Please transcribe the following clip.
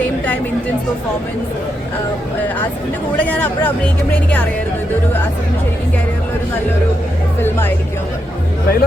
Same time intense performance. ആസിഫിന്റെ കൂടെ ഞാൻ അപ്പോഴും അഭിനയിക്കുമ്പോഴേ എനിക്ക് അറിയായിരുന്നു ഇതൊരു ആസിഫിന് ശരിക്കും കരിയറിൽ ഒരു നല്ലൊരു ഫിലിം ആയിരിക്കും എന്ന്. ട്രെയിലർ.